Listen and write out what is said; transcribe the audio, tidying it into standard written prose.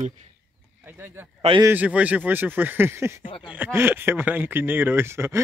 Ahí está, ahí está. Ahí se fue, se fue, se fue. Estaba cansado. Es blanco y negro eso.